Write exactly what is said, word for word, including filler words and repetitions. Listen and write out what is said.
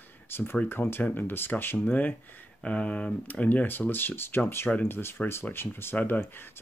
Some free content and discussion there. Um, and yeah, so let's just jump straight into this free selection for Saturday. So